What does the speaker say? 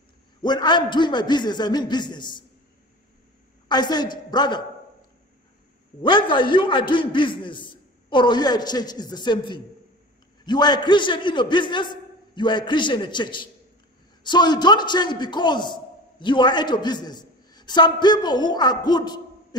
When I'm doing my business, I mean business. I said, brother, whether you are doing business or you are at church is the same thing. You are a Christian in your business, you are a Christian at church. So you don't change because you are at your business. Some people who are good